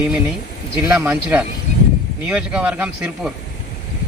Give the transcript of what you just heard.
భీమిని, జిల్లా మంచిర్యాల, నియోజకవర్గం సిర్పూర్.